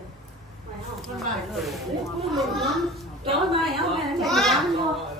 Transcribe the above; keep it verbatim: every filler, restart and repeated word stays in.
ตัวมาเอาแม่เล่นหัวมันอยู่.